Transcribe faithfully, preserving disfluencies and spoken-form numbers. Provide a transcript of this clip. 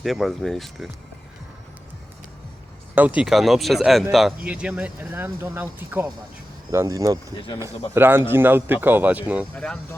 Nie ma zmniejsz ty. Nautika, no przez N, ta. Jedziemy randonautikować. Randy, no, Jedziemy zobaczyć. Randy nautykować, no. Rando.